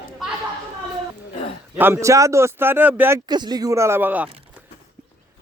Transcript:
आमच्या दोस्तानं बॅग कसली घेऊन आला बघा.